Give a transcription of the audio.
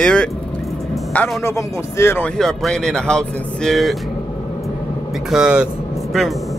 Sear it. I don't know if I'm gonna sear it on here or bring it in the house and sear it, because it's been